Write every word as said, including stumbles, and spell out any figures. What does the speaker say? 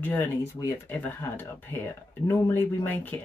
Journeys we have ever had up here. Normally we make it.